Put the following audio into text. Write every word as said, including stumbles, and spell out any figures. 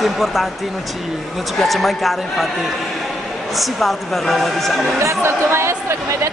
Importanti non ci, non ci piace mancare, infatti si parte per Roma, diciamo. Grazie al tuo maestro, come hai detto.